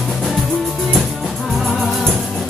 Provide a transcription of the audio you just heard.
That within your heart.